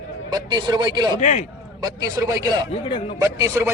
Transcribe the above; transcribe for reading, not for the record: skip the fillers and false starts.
32 रुपये किलो. 32 रुपये किलो. 32 रुपये.